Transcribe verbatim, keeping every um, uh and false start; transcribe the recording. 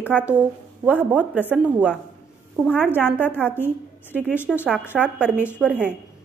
देखा तो वह बहुत प्रसन्न हुआ। कुम्हार जानता था कि श्री कृष्ण साक्षात परमेश्वर हैं।